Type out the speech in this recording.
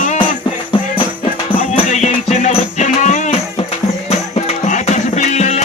ఉదయించిన ఉద్యమం, ఆ పసిపిల్లల.